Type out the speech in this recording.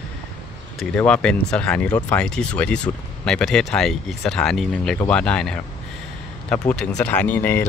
ถือได้ว่าเป็นสถานีรถไฟที่สวยที่สุดในประเทศไทยอีกสถานีหนึ่งเลยก็ว่าได้นะครับ ถ้าพูดถึงสถานีใน